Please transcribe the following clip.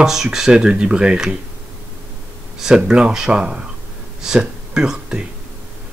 Succès de librairie. Cette blancheur, cette pureté.